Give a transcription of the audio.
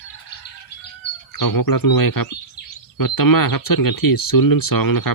เข้า 6 หลักหน่วยครับ งวดต่อมาครับ ชนกันที่ 012 นะครับ